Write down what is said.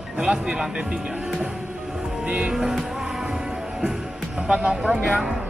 Jelas di lantai 3. Di tempat nongkrong yang